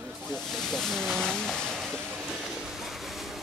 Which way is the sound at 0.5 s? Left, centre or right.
Centre.